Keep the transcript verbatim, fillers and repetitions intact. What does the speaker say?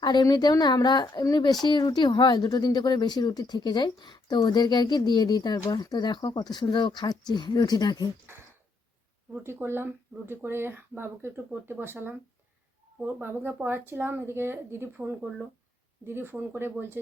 আর এমনিতেও না আমরা এমনি বেশি রুটি হয়, দুটো তিনটে করে বেশি রুটি থেকে যায়, তো ওদেরকে আর কি দিয়ে দিই তারপর। তো দেখো কত সুন্দর খাচ্ছে রুটিটাকে। রুটি করলাম, রুটি করে বাবুকে একটু পড়তে বসালাম, বাবুকে পড়াচ্ছিলাম, এদিকে দিদি ফোন করলো। দিদি ফোন করে বলছে।